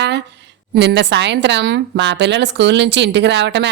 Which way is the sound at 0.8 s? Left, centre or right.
Right.